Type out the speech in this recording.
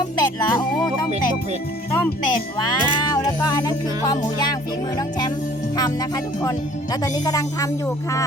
ต้มเป็ดเหรอ โอ้ต้มเป็ด ต้มเป็ด ว้าว แล้วก็อันนั้นคือคอหมูย่างฝีมือน้องแชมป์ทำนะคะ ทุกคน แล้วตอนนี้กำลังทำอยู่ค่ะ